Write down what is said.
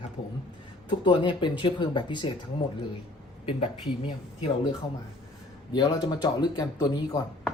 ครับผมทุกตัวเนี่ยเป็นเชื้อเพลิงแบบพิเศษทั้งหมดเลย เป็นแบบพรีเมียมที่เราเลือกเข้ามา เดี๋ยวเราจะมาเจาะลึกกันตัวนี้ก่อน